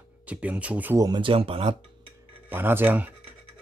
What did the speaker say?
这边粗粗，我们这样把它这样。